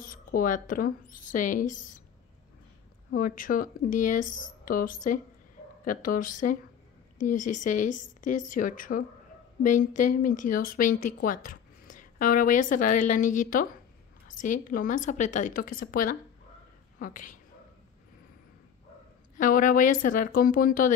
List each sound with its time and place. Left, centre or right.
0.0 s a woman's voice: left
3.1 s a woman's voice: left
19.3 s a woman's voice: left